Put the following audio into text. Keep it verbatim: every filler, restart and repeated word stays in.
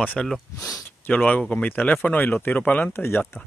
Hacerlo. Yo lo hago con mi teléfono y lo tiro para adelante y ya está.